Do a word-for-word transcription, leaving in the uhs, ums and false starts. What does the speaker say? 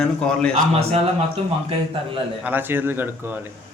కూరలో వేసుకోవాలి. ఆ మసాలా మొత్తం వంకాయ తగలాలి. అలా చేతులు కడుక్కోవాలి.